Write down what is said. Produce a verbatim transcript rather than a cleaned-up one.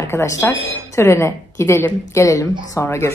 Arkadaşlar, törene gidelim, gelelim, sonra görüşürüz.